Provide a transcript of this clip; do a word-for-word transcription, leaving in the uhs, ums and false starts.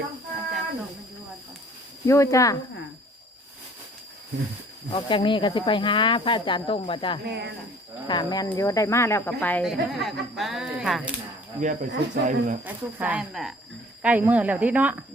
อาจารย์ส่งมันอยู่วัด อยู่จ้า ออกจากนี้ก็สิไปหาพระอาจารย์ต้งบ่จ้า แม่น ค่ะแม่นอยู่ได้มาแล้วก็ไป ไปแล้วก็ไป ค่ะ เวียไปซุกซ้ายพุ่นละ ไปทุกแฟนล่ะ ใกล้มือแล้วที่เนาะ